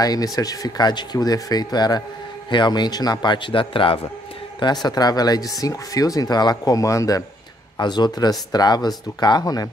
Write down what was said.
E me certificar de que o defeito era realmente na parte da trava. Então essa trava ela é de 5 fios, então ela comanda as outras travas do carro, né?